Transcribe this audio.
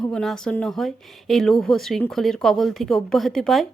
আসন্ন হয়, এই লৌহ শৃঙ্খলের কবল থেকে অব্যাহতি পায়।